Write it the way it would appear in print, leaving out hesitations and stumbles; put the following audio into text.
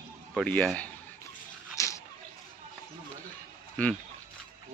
बढ़िया है।